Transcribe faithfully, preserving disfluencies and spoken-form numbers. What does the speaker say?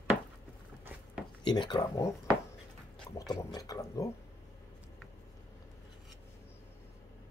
Y mezclamos, como estamos mezclando.